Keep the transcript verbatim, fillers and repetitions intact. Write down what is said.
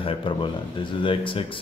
Hyperbola. This is x-axis.